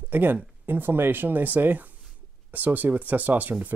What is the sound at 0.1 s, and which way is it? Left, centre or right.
Speech, right.